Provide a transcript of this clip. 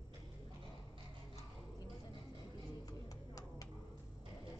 Can you send it to ABC too?